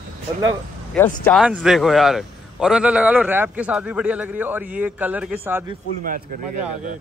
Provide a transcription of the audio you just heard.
मतलब यार चांस देखो यार, और मतलब लगा लो रैप के साथ भी बढ़िया लग रही है और ये कलर के साथ भी फुल मैच कर रही है।